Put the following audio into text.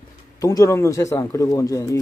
동전 없는 세상, 그리고 이제 이